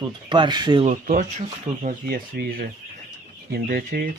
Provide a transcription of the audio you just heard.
Тут перший лоточок, тут у нас є свіже індиче яйце.